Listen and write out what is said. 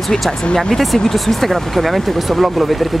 Cioè, se mi avete seguito su Instagram, perché ovviamente questo vlog lo vedrete